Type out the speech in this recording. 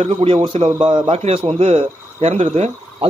இருக்கக்கூடிய ஒரு சில பாக்டீரியாஸ் வந்து இறந்துடுது.